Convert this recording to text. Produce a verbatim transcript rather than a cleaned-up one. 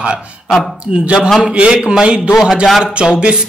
है। अब जब हम एक मई दो हज़ार चौबीस।